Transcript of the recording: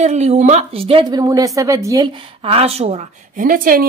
اللي هما جداد بالمناسبة ديال عاشوراء. هنا تاني.